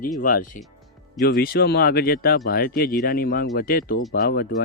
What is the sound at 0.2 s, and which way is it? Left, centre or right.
Speech, left.